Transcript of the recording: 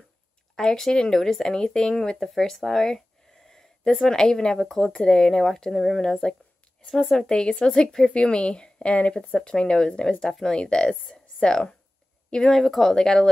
I actually didn't notice anything with the first flower. This one, I even have a cold today, and I walked in the room and I was like, I smell something. It smells like perfumey. And I put this up to my nose, and it was definitely this. So, even though I have a cold, I got a little.